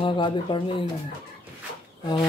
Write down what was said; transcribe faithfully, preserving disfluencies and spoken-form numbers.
Mga kahabi farming. Uh,